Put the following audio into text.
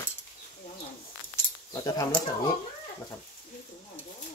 เราจะทำลักษณะนี้นะครับ